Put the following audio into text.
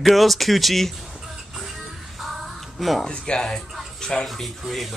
Girls coochie. Come on. This guy trying to be creative.